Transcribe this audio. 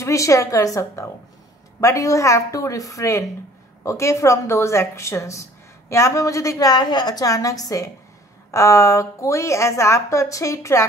भी शेयर कर सकता हूँ, but you have to refrain, okay, from those actions. यहाँ पे मुझे दिख रहा है अचानक से कोई ऐसा, आप तो अच्छे ही ट्रैक।